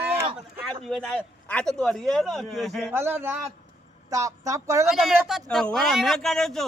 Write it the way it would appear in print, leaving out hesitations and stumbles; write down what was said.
આ દિવસ આ તો દોડીએ ને કયો છે. અલા ના, તાપ તાપ કર્યો તો તમે. અલે, એ તો મેં કર્યો તો.